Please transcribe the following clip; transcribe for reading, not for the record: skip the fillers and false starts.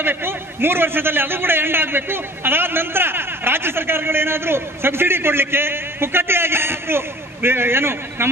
3 ವರ್ಷದಲ್ಲಿ ಅದು ಕೂಡ ಎಂಡ್ ಆಗಬೇಕು. ಅದಾದ ನಂತರ ರಾಜ್ಯ ಸರ್ಕಾರಗಳು ಏನಾದರೂ ಸಬ್ಸಿಡಿ ಕೊಡಲಿಕ್ಕೆ ಪುಕ್ಕಟೆಯಾಗಿ ಏನಾದರೂ ಏನು ನಮ್ಮ.